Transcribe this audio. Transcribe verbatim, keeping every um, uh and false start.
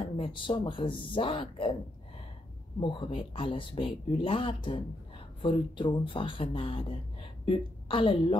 Met sommige zaken, mogen wij alles bij u laten voor uw troon van genade. U alle.